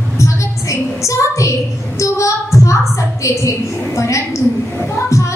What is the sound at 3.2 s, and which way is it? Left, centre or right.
A woman's voice, left.